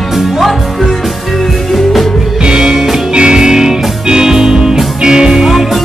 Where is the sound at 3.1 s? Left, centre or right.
Right.